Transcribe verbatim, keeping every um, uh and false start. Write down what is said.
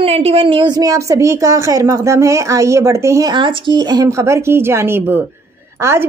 Ninety one news में आप सभी का खैर मकदम है। आइए बढ़ते हैं आज की अहम खबर की जानिब। आज।